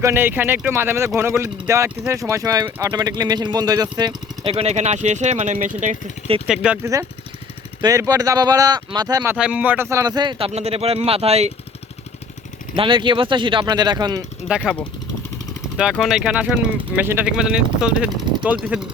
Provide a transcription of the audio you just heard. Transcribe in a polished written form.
কারণে এইখানে একটু মাঝে মাঝে ঘনগুলো দেওয়া লাগতেছে, সময় সময় অটোমেটিকলি মেশিন বন্ধ হয়ে যাচ্ছে। এই কারণে এখানে আসি এসে মানে মেশিনটাকে চেক দেওয়া লাগতেছে। তো এরপর যাবো বাড়া মাথায় মাথায় মোটর চালানো আছে। তো আপনাদের এরপরে মাথায় ধানের কী অবস্থা সেটা আপনাদের এখন দেখাবো। তো এখন এখানে আসুন, মেশিনটা ঠিক মতো চলতেছে চলতেছে।